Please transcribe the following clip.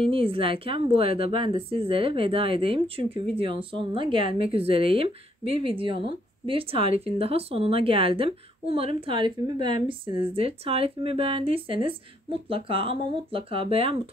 İzlerken bu arada ben de sizlere veda edeyim. Çünkü videonun sonuna gelmek üzereyim. Bir videonun, bir tarifin daha sonuna geldim. Umarım tarifimi beğenmişsinizdir. Tarifimi beğendiyseniz mutlaka ama mutlaka beğen butonuna